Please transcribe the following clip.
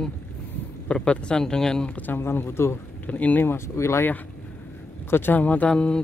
Berbatasan dengan Kecamatan Butuh, dan ini masuk wilayah Kecamatan